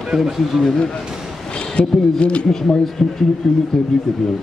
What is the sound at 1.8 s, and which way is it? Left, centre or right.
Speech, left.